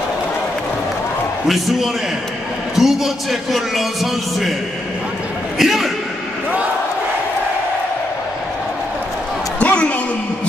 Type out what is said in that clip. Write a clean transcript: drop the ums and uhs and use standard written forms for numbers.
우리 수원의 두 번째 골을 넣은 선수의 이름은 골을 넣은.